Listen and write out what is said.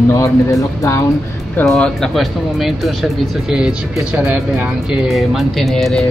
Norme del lockdown, però da questo momento è un servizio che ci piacerebbe anche mantenere.